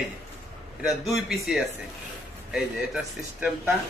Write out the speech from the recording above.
এটা দুই পিসই আছে। এই যে এটার সিস্টেমটা।